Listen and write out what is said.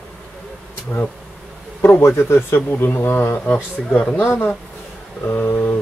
Пробовать это все буду на H-Cigar Nano.